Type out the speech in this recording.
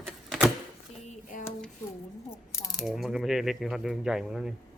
CL063 โอ้มันก็ไม่ใช่เล็กนะครับดูใหญ่เหมือนกันนี่